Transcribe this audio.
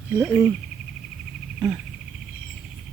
Wala eh. Ah.